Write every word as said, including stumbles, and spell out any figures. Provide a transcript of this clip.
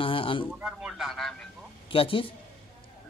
है। Loner mode लाना है मेरे को। क्या चीज़?